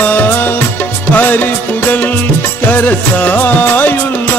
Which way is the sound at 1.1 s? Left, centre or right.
Left.